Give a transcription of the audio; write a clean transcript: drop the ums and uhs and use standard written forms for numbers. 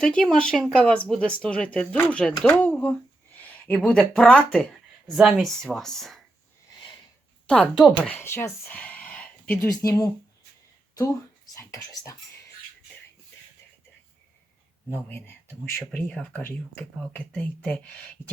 Тоді машинка вас буде служити дуже довго і буде прати замість вас. Так, добре, зараз піду зніму ту. Санька щось там. Диви, диви, диви, диви. Новини. Тому що приїхав, каже, ёлки-палки, те й те. І